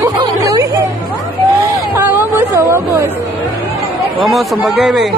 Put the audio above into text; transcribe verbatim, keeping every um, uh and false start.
Ah, vamos, oh, vamos. Vamos, sambagay be.